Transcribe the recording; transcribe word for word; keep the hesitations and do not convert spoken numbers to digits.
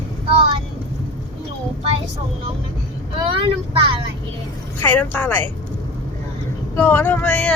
ตอนหนูไปส่งน้องนะเออน้ำตาไหลเลย ใครน้ำตาไหล รอทำไมอ่ะ?